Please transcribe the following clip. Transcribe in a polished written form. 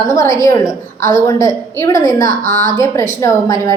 പറയുകയുള്ളൂ. അതുകൊണ്ട് ഇവിടെ നിന്ന് ആകെ പ്രശ്നമാവും. മനുവേട്ട.